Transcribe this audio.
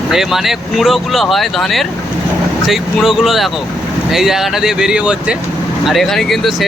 এই মানে কুঁড়োগুলো হয় ধানের, সেই কুঁড়োগুলো দেখো এই জায়গাটা দিয়ে বেরিয়ে পড়ছে। আর এখানে কিন্তু।